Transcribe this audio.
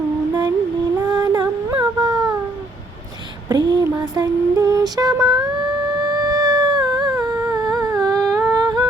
నన్నిలా నమ్మవా, ప్రేమ సందేశమా.